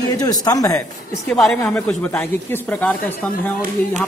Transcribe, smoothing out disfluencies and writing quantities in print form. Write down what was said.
ये जो स्तंभ है इसके बारे में हमें कुछ बताएं कि किस प्रकार का स्तंभ है और ये यहाँ।